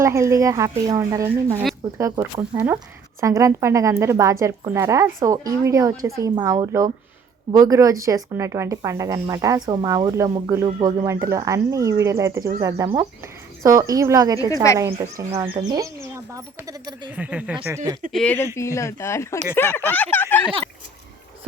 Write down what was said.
హెల్తీగా హ్యాపీగా ఉండాలని మనస్ఫూర్తిగా కోరుకుంటున్నాను. సంక్రాంతి పండుగ అందరూ బాగా జరుపుకున్నారా? సో ఈ వీడియో వచ్చేసి మా ఊర్లో భోగి రోజు చేసుకున్నటువంటి పండగ అనమాట. సో మా ఊర్లో ముగ్గులు, భోగి మంటలు అన్నీ ఈ వీడియోలో అయితే చూసేద్దాము. సో ఈ వ్లాగ్ అయితే చాలా ఇంట్రెస్టింగ్గా ఉంటుంది. ఏదో ఫీల్ అవుతాను.